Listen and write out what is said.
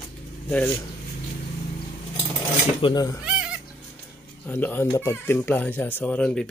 Dahil hindi ko na napagtimplahan siya. So, karon.